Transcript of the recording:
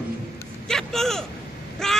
เก็บมือพร้